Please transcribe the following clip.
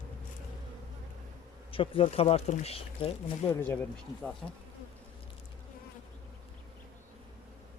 Çok güzel kabartılmış ve bunu böylece vermiştim zaten.